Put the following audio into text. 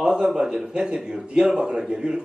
Azerbaycan'ı fethediyor, Diyarbakır'a geliyor.